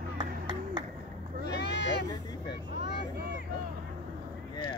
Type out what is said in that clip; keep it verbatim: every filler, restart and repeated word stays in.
Yes. Good defense. Yeah.